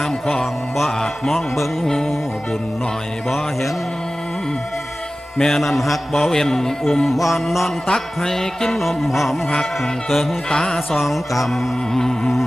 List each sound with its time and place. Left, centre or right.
0.0 s music: centre
3.2 s music: centre
5.4 s music: centre
7.9 s music: centre
9.5 s music: centre
10.9 s music: centre